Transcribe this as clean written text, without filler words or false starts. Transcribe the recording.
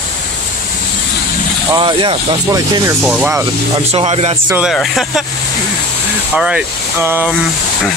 Yeah, that's what I came here for. Wow, I'm so happy that's still there. All right.